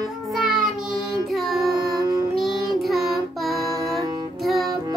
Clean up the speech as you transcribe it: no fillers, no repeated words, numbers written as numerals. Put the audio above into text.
सा नि ध नि ध प ध.